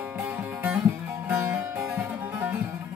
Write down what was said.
(no speech)